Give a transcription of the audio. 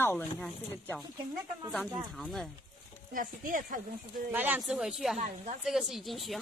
了，你看这个脚都长挺长的。买两只回去啊，这个是已经选。